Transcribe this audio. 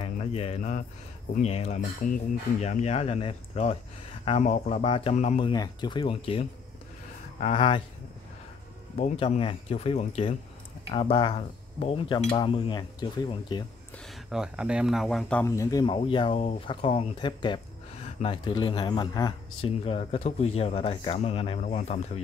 Nó về nó cũng nhẹ là mình cũng giảm giá cho anh em. Rồi A1 là 350.000 chưa phí vận chuyển, A2 400.000 chưa phí vận chuyển, A3 430.000 chưa phí vận chuyển. Rồi anh em nào quan tâm những cái mẫu dao phát khoan thép kẹp này thì liên hệ mình ha. Xin kết thúc video tại đây. Cảm ơn anh em đã quan tâm theo dõi.